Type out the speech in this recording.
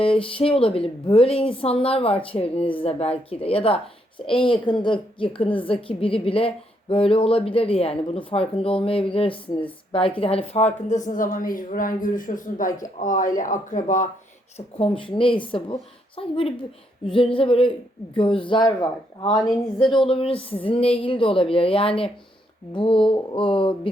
Şey olabilir, böyle insanlar var çevrenizde belki de ya da işte en yakınızdaki biri bile böyle olabilir yani. Bunun farkında olmayabilirsiniz. Belki de hani farkındasınız ama mecburen görüşüyorsunuz. Belki aile, akraba, işte komşu neyse bu. Sanki böyle bir, üzerinize böyle gözler var. Hanenizde de olabilir, sizinle ilgili de olabilir. Yani bu.